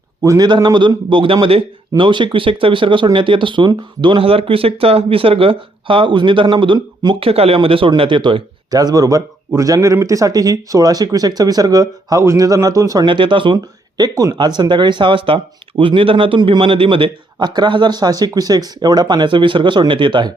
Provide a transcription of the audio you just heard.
उजनी धरणामधून बोगद्यामध्ये 900 क्युसेकचा विसर्ग सोडण्यात येत असून 2000 क्युसेकचा विसर्ग हा उजनी धरणामधून मुख्य कालव्यामध्ये सोडण्यात येतोय. त्याचबरोबर ऊर्जा निर्मितीसाठीही 1600 क्युसेकचा विसर्ग हा उजनी धरणातून सोडण्यात येत असून एकूण आज संध्याकाळी 6 वाजता उजनी धरणातून भीमा नदीमध्ये 11,600 क्युसेक्स एवढ्या पाण्याचा विसर्ग सोडण्यात येत आहे.